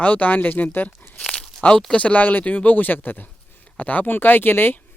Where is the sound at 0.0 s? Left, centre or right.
Left.